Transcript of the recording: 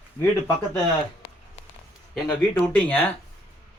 வீடு பக்கத்து எங்கள் வீட்டை விட்டிங்க.